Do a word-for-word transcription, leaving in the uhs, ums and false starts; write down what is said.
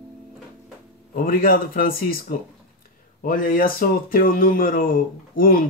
Obrigado, Francisco. Olha, eu sou o teu número um.